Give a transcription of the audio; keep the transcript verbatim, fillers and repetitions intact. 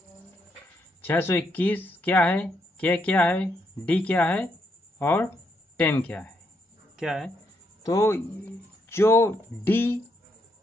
छः सौ इक्कीस क्या है, के क्या है, डी क्या है और टेन क्या है, क्या है। तो जो डी।